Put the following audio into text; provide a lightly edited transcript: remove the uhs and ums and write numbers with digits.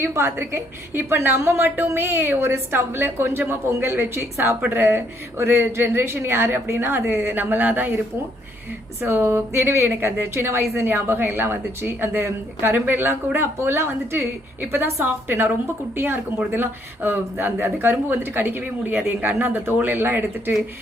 பார்த்துருக்கேன். இப்போ நம்ம மட்டுமே ஒரு ஸ்டவ்ல கொஞ்சமாக பொங்கல் வச்சு சாப்பிட்ற ஒரு ஜென்ரேஷன் யார் அப்படின்னா அது நம்மளாக தான் இருப்போம். ஸோ எனவே எனக்கு அந்த சின்ன வயசு ஞாபகம் எல்லாம் வந்துச்சு. அந்த கரும்பெல்லாம் கூட அப்போல்லாம் வந்துட்டு இப்போதான் சாஃப்ட். நான் ரொம்ப குட்டியாக இருக்கும் பொழுதெல்லாம் அந்த அந்த கரும்பு வந்துட்டு கடிக்கவே முடியாது. எங்கள் அண்ணா அந்த தோலெல்லாம் எடுத்துட்டு.